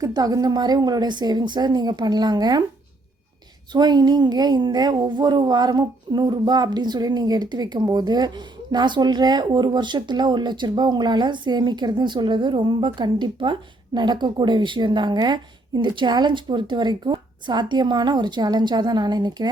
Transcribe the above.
தகுந்த மாதிரி உங்களோட சேவிங்ஸை நீங்கள் பண்ணலாங்க. ஸோ நீங்கள் இந்த ஒவ்வொரு வாரமும் 100 ரூபாய் அப்படின்னு சொல்லி நீங்கள் எடுத்து வைக்கும்போது, நான் சொல்கிற ஒரு வருஷத்தில் 1 லட்ச ரூபாய் உங்களால் சேமிக்கிறதுன்னு சொல்கிறது ரொம்ப கண்டிப்பாக நடக்கக்கூடிய விஷயந்தாங்க. இந்த சேலஞ்ச் பொறுத்த வரைக்கும் சாத்தியமான ஒரு சேலஞ்சாக தான் நான் நினைக்கிறேன்.